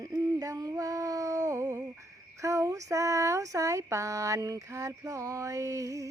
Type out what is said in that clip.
ดังว่าว เขาสาวสายป่านขาดพลอย